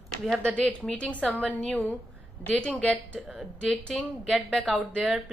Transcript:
We have the date, meeting someone new, dating, get back out there,